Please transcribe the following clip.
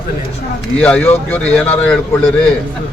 ಈ ಅಯೋಗ್ಯರು ಏನಾರ ಹೇಳ್ಕೊಳ್ಳಿರಿ.